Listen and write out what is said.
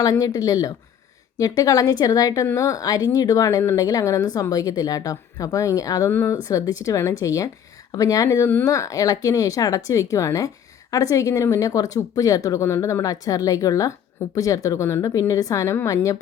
കളഞ്ഞിട്ടില്ലല്ലോ. ഞെട്ട് കളഞ്ഞ് ചെറുതായിട്ടൊന്ന് അരിഞ്ഞിടുവാണെന്നുണ്ടെങ്കിൽ അങ്ങനെയൊന്നും സംഭവിക്കത്തില്ല കേട്ടോ. അപ്പോൾ അതൊന്ന് ശ്രദ്ധിച്ചിട്ട് വേണം ചെയ്യാൻ. അപ്പോൾ ഞാനിതൊന്ന് ഇളക്കിയതിന് ശേഷം അടച്ച് വെക്കുവാണേ. അടച്ച് വയ്ക്കുന്നതിന് മുന്നേ കുറച്ച് ഉപ്പ് ചേർത്ത് കൊടുക്കുന്നുണ്ട്. നമ്മുടെ അച്ചാറിലേക്കുള്ള ഉപ്പ് ചേർത്ത് കൊടുക്കുന്നുണ്ട്. പിന്നെ ഒരു സാധനം.